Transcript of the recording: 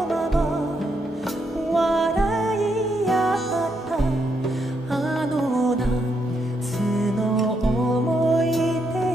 まま笑い合ったあの夏の思い出。